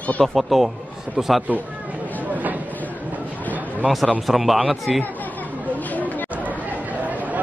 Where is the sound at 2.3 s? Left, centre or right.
Right.